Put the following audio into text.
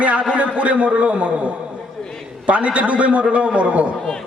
আগুনে পুড়ে মরলেও মরবো, পানিতে ডুবে মরলেও মরবো।